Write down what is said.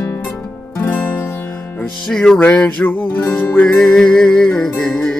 And see your angel's wings.